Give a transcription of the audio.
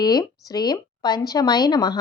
శ్రీం శ్రీం పంచమై నమః.